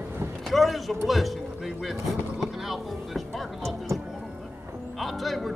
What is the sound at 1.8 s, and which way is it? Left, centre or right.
Vehicle, centre.